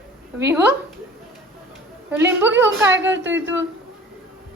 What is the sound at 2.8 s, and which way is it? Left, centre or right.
Speech, right.